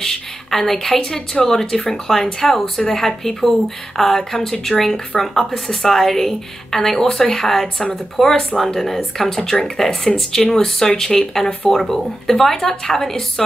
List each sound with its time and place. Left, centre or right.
0.0 s a woman's voice: centre
7.6 s speech: left
8.2 s a woman's voice: centre